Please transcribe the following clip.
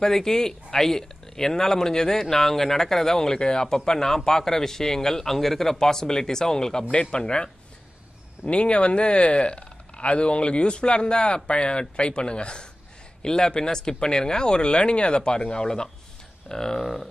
இப்போதைக்கு என்னால் முடிஞ்சது நான் அங்கே நடக்கிறத உங்களுக்கு அப்பப்போ நான் பார்க்குற விஷயங்கள், அங்கே இருக்கிற பாசிபிலிட்டிஸை உங்களுக்கு அப்டேட் பண்ணுறேன். நீங்கள் வந்து அது உங்களுக்கு யூஸ்ஃபுல்லாக இருந்தால் ட்ரை பண்ணுங்கள், இல்லை அப்படின்னா ஸ்கிப் பண்ணிடுங்க. ஒரு லேர்னிங்கை அதை பாருங்கள், அவ்வளோதான்.